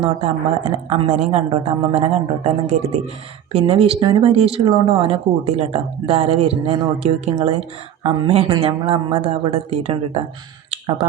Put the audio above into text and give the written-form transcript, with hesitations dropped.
വന്നോട്ടെ, അമ്മേനെയും കണ്ടോട്ടെ, അമ്മമ്മേനെ കണ്ടോട്ടെ എന്നും കരുതി. പിന്നെ വിഷ്ണുവിന് പരീക്ഷ ഉള്ളതുകൊണ്ട് ഓനെ കൂട്ടില്ല കേട്ടോ. ഇതാരാ വരുന്നത് നോക്കി നോക്കി നിങ്ങൾ, അമ്മയാണ്. നമ്മളമ്മ ഇതാ ഇവിടെ എത്തിയിട്ടുണ്ട് കേട്ടോ. അപ്പോൾ.